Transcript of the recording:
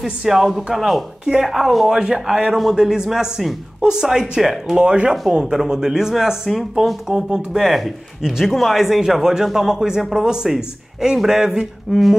Oficial do canal, que é a loja Aeromodelismo é Assim. O site é loja.aeromodelismoeassim.com.br. E digo mais, hein, já vou adiantar uma coisinha para vocês. Em breve,